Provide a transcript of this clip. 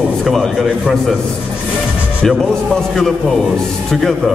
Come on, you gotta impress us. Your most muscular pose together.